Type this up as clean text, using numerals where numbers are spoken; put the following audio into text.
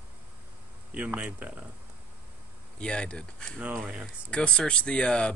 You made that up. Yeah, I did. No answer. Go search the